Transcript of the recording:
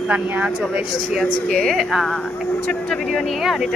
তানিয়া চলে এসেছি আজকে একটা ছোট্ট ভিডিও নিয়ে। আর এটা